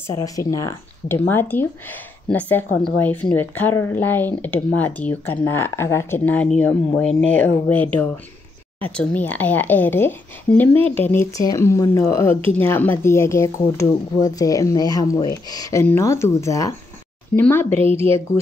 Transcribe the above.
Sarafina Demathew na second wife nĩwe Caroline Demathew kana agakĩnanio mwene wendo. Atumia aya erĩ nĩ mendanĩte mũno nginya mathiage kũndũ guothe me hamwe, no thutha nĩ mambĩrĩirie.